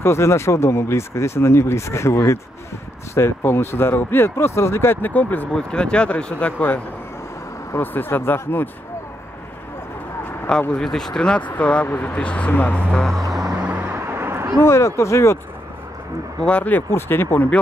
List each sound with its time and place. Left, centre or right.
0.0 s speech: left
5.1 s speech: left
5.5 s speech: centre
7.8 s speech: left
10.8 s speech: centre
11.5 s speech: left
12.9 s speech: centre
13.6 s music: right
13.9 s a sound: right
14.6 s speech: left
16.3 s speech: centre
16.9 s speech: left